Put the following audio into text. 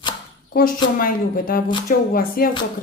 Ко що май любить, або що у вас є, то.